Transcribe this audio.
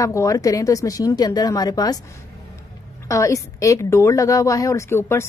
आप गौर करें तो इस मशीन के अंदर हमारे पास इस एक डोर लगा हुआ है और उसके ऊपर।